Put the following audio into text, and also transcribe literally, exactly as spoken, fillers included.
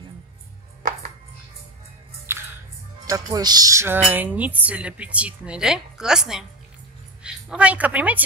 Такой шницель аппетитный, да? Классный? Ну, Ванька, понимаете,